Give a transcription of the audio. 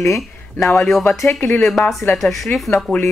Na waliovertake lile basi la Tashrif na.